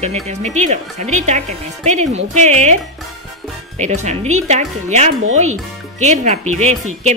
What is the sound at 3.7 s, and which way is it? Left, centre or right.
Speech, right.